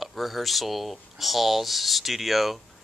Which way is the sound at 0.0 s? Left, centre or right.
Centre.